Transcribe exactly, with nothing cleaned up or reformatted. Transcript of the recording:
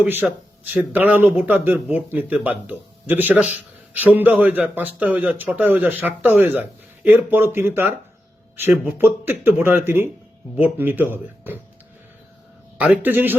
Officer সে দাঁড়ানো ভোটারদের vote নিতে বাধ্য। যদি সেটা সন্ধ্যা হয়ে যায়, পাঁচটা হয়ে যায়, ছটা হয়ে যায়, সাতটা হয়ে যায়, এরপরও তিনি তার সে প্রত্যেকটা ভোটারে তিনি ভোট নিতে হবে। আরেকটা জিনিস।